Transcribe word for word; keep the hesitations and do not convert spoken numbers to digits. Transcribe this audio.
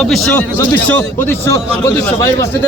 চব্বিশশো, চব্বিশশো, পঁচিশশো, পঁচিশশো, বাইরে।